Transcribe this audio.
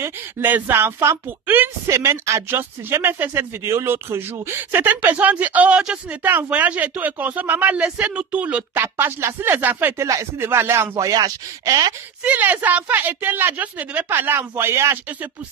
Les enfants pour une semaine à Justin. J'ai même fait cette vidéo l'autre jour. Certaines personnes disent, oh, Justin était en voyage et tout, et comme ça. Maman, laissez-nous tout le tapage là. Si les enfants étaient là, est-ce qu'ils devaient aller en voyage? Hein? Si les enfants étaient là, Justin ne devait pas aller en voyage. Et c'est pour